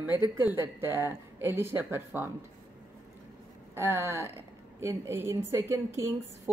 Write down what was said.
Miracle that Elisha performed. In 2 Kings.